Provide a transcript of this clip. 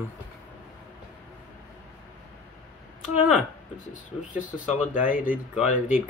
I don't know. It was just a solid day. Did